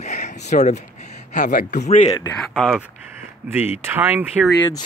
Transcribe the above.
Sort of have a grid of the time periods.